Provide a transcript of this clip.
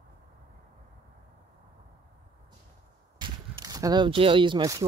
I love jail use my